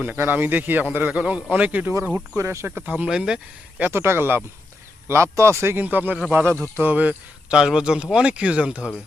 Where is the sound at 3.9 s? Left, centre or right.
Right.